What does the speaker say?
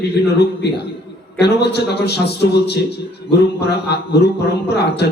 বিভিন্ন রোগ পীড়া। কেন বলছে? তখন শাস্ত্র বলছে গুরু পরম্পরা আচার্য।